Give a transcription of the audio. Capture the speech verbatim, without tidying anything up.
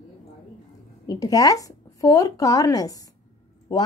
It has four corners.